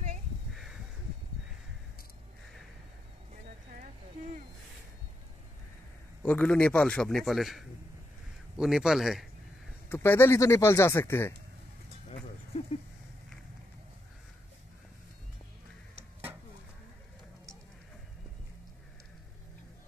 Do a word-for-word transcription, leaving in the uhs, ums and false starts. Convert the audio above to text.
ওগুলো নেপাল, সব নেপালের। वो नेपाल है तो पैदल ही तो नेपाल जा सकते हैं।